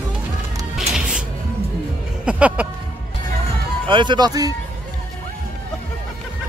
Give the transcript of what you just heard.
Allez, c'est parti.